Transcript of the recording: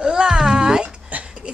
Like.